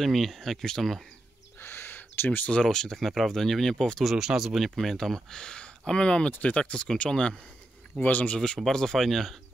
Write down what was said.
Jakimś tam czymś, co zarośnie tak naprawdę. Nie powtórzę już nazwy, bo nie pamiętam. A my mamy tutaj tak to skończone. Uważam, że wyszło bardzo fajnie.